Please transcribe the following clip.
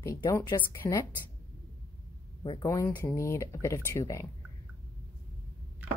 They don't just connect. We're going to need a bit of tubing.